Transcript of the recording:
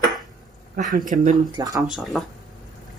راح نكمل ونتلاقاو ان شاء الله.